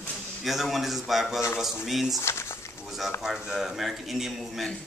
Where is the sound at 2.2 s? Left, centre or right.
Left.